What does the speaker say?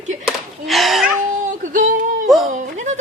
오, 그거.